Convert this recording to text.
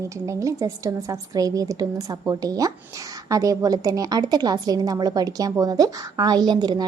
തോന്നിയിട്ടുണ്ടെങ്കിൽ just ഒന്ന് subscribe ചെയ്തിട്ടൊന്ന് support ചെയ്യുക. അതേപോലെ തന്നെ അടുത്ത ക്ലാസ്സിൽ ഇനി നമ്മൾ പഠിക്കാൻ പോകുന്നത് ആയില്യം തിരുനാൾ.